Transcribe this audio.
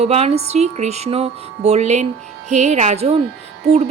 ভগবান শ্রীকৃষ্ণ বললেন, হে রাজন, পূর্বে।